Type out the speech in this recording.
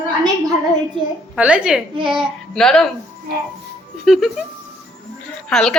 অনেক ভালো হয়েছে। ভালো হয়েছে? হ্যাঁ। নরম? হ্যাঁ। হালকা।